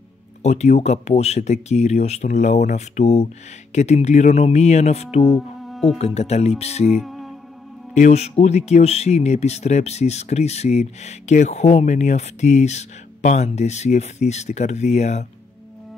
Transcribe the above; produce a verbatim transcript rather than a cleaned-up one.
Ότι ουκ απόσεται Κύριος τον λαόν αυτού και την κληρονομίαν αυτού ουκ εγκαταλείψει. Έως ου δικαιοσύνη επιστρέψει εις κρίσιν και εχόμενοι αυτής πάντες οι ευθύς τη καρδία.